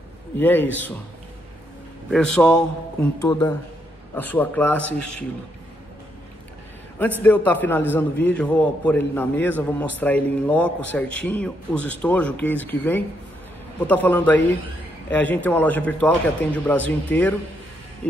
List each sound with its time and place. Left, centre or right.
0.4 s a man's voice: centre
2.0 s a man's voice: centre
3.3 s a man's voice: centre
4.1 s a man's voice: centre
7.2 s a man's voice: centre